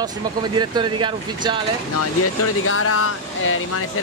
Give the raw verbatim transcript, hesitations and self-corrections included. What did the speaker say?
Prossimo come direttore di gara ufficiale? No, il direttore di gara eh, rimane.